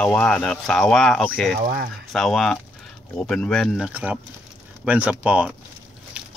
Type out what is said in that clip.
ว่านะครับสาว่าโอเค สาว่า สาว่าโอ้เป็นแว่นนะครับ แว่นสปอร์ต